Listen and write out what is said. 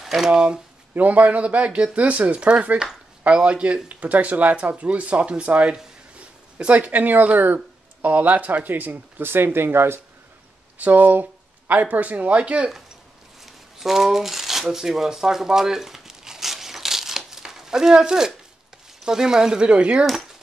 And you don't want to buy another bag, get this. It is perfect. I like it. It protects your laptop. It's really soft inside. It's like any other laptop casing. The same thing, guys. So I personally like it. So let's see what else talk about it. I think that's it. So I think I'm going to end the video here.